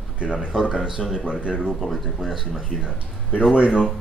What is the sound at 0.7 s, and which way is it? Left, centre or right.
Speech, right.